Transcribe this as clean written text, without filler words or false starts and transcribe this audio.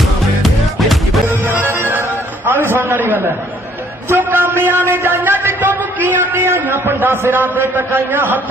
آ وی سنن والی گل ہے۔ جو کامیاں نے جائیاں ٹکٹوں بکیاں تے آئیاں، پنڈاں سراں تے ٹکائیاں ہتھ۔